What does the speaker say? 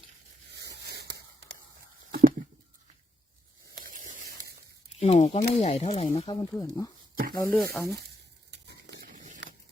หน่อก็ไม่ใหญ่เท่าไหร่นะคะเพื่อนๆเนาะเราเลือกเอานะ